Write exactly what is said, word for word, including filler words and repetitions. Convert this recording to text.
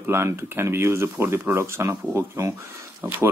Plant can be used for the production of O Q four.